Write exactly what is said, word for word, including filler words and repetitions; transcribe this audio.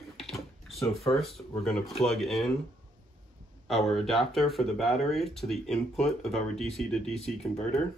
So first, we're gonna plug in our adapter for the battery to the input of our D C to D C converter.